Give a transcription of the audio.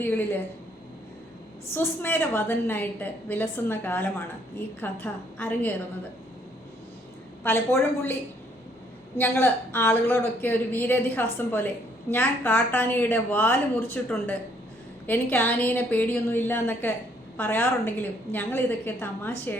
കളിൽ സുസ്മേരവദനായിട്ട് വിലസുന്ന കാലമാണ് ഈ കഥ അരങ്ങേറുന്നത്. പലപ്പോഴും പുള്ളി ഞങ്ങൾ ആളുകളോടൊക്കെ ഒരു വീരേതിഹാസം പോലെ ഞാൻ കാട്ടാനയുടെ വാല് മുറിച്ചിട്ടുണ്ട്, എനിക്ക് ആനേനെ പേടിയൊന്നുമില്ല എന്നൊക്കെ പറയാറുണ്ടെങ്കിലും ഞങ്ങളിതൊക്കെ തമാശയായിട്ട്.